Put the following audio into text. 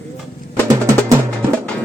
(no speech)